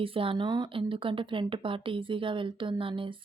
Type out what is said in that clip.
తీసాను, ఎందుకంటే front part ఈజీగా వెళ్తుంది అనేసి.